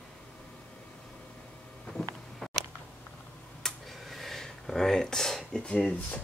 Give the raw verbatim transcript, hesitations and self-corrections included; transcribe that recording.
Alright, it is.